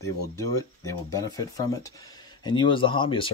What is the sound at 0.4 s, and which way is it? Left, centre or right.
Speech, centre.